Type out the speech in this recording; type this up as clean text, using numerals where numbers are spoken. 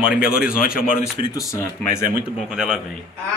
Mora em Belo Horizonte, eu moro no Espírito Santo, mas é muito bom quando ela vem.